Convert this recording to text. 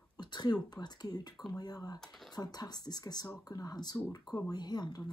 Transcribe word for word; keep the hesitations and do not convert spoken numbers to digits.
Och tro på att Gud kommer att göra fantastiska saker när hans ord kommer i händerna.